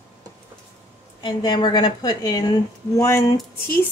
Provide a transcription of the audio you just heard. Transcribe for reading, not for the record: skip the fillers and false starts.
And then we're going to put in 1 teaspoon.